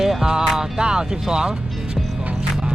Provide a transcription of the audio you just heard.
92